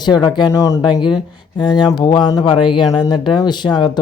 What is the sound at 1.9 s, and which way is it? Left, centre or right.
Speech, left.